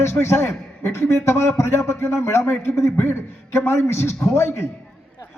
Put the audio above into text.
નરેશભાઈ સાહેબ, એટલી બધી તમારા પ્રજાપતિઓના મેળામાં એટલી બધી ભીડ કે મારી મિસિસ ખોવાઈ ગઈ.